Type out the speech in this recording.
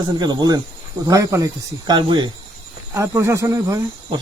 কেন বলেন? ভয়ে পালাইতেছি। কার বইয়ে? আর প্রশাসনের ভয়ে।